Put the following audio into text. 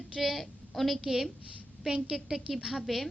অনেকে প্যানকেকটা কিভাবে